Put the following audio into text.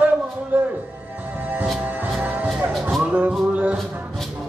Bule, bule, bule.